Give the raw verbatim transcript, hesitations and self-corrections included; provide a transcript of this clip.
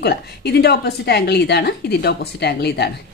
ഇതിന്റെ opposite angle ഇതാണ്, ഇതിന്റെ ഓപ്പോസിറ്റ് ആംഗിൾ ഇതാണ്.